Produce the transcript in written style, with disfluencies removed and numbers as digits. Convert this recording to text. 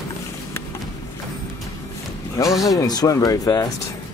You almost didn't swim very fast.